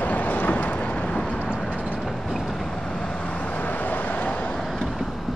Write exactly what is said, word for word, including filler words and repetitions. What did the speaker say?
(no speech)